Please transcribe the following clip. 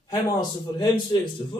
Hem A0 hem S0.